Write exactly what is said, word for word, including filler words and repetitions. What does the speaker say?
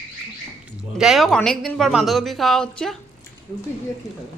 যাই হোক, অনেকদিন পর বাঁধাকপি খাওয়া হচ্ছে। রুটি দিয়ে কি খাবে?